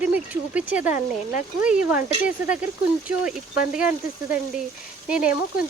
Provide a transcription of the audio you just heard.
మీకు చూపించేదాన్ని. నాకు ఈ వంట చేసే దగ్గర కొంచెం ఇబ్బందిగా అనిపిస్తుందండి. నేనేమో కొంచెం.